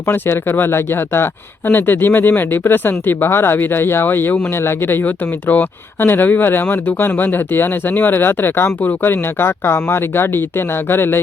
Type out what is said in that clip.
પણ શેર કરવા લાગ્યા હતા અને તે ધીમે ધીમે ડિપ્રેશનથી બહાર આવી રહ્યા હોય એવું મને લાગી રહ્યું હતું મિત્રો. અને રવિવારે અમારી દુકાન બંધ હતી અને શનિવારે રાત્રે કામ પૂરું કરીને કાકા મારી ગાડી તેના ઘરે લઈ.